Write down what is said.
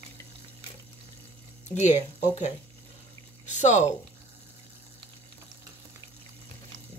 Yeah, okay. So,